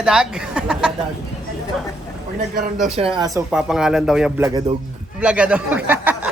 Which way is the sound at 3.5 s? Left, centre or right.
Centre.